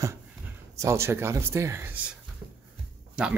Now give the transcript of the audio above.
So I'll check out upstairs. Not me.